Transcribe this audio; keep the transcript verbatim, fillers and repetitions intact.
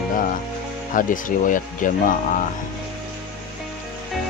Hadis riwayat jamaah.